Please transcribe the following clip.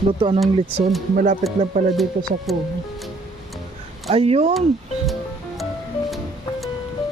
Lutuan ng litson. Malapit lang pala dito sa kubo. Ayun!